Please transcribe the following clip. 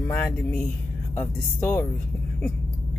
Reminded me of the story.